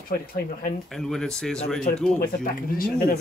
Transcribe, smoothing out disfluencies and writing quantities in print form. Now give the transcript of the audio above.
Try to climb your hand. And when it says ready, go, you move.